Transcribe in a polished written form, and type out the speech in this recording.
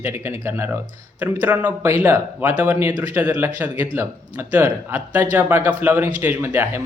त्या ठिकाणी करणार आहोत. तर मित्रांनो, पहिलं वातावरणीयदृष्ट्या जर लक्षात घेतलं तर आत्ताच्या बागा फ्लॉवरिंग स्टेजमध्ये आहे.